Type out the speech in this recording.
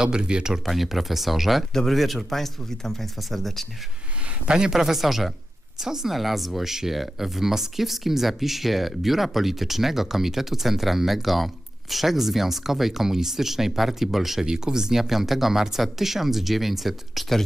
Dobry wieczór, panie profesorze. Dobry wieczór państwu, witam państwa serdecznie. Panie profesorze, co znalazło się w moskiewskim zapisie Biura Politycznego Komitetu Centralnego Wszechzwiązkowej Komunistycznej Partii Bolszewików z dnia 5 marca 1940